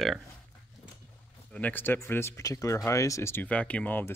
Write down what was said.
There. The next step for this particular Heise is to vacuum all of the